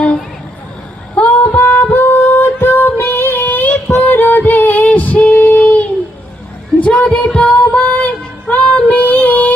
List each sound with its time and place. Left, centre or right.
1.1 s a sound: left
1.5 s music: left
1.9 s female singing: left
4.0 s music: left
7.7 s female singing: left